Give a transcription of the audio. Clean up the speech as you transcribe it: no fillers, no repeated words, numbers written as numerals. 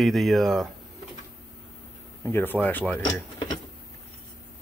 The let me get a flashlight here.